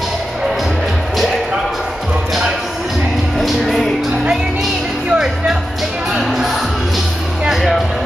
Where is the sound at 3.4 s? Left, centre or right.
Centre.